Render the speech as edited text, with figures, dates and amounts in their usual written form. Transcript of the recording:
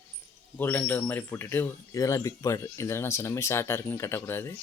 Golden colour மாதிரி போட்டுட்டு இதெல்லாம் பிக் பார்டர். இதெல்லாம் நான் சொன்ன மாதிரி ஷார்ட்டாக இருக்குன்னு கட்டக்கூடாது.